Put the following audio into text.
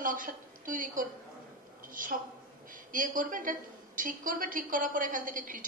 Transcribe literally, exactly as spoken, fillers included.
নকশা তৈরি কর সব ইয়ে করবে, এটা ঠিক করবে, ঠিক করার পর এখান থেকে।